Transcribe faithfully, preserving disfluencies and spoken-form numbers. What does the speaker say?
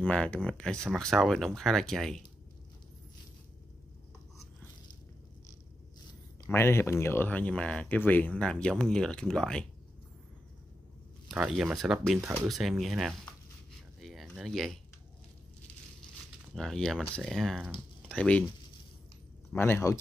Mà cái mặt sau thì nó cũng khá là dày. Máy này thì bằng nhựa thôi nhưng mà cái viền nó làm giống như là kim loại. Rồi giờ mình sẽ lắp pin thử xem như thế nào. Thì nó vậy. Rồi giờ mình sẽ thay pin. Máy này hỗ